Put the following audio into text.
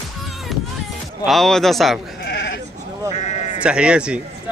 ها هو هذا صاحبك، تحياتي.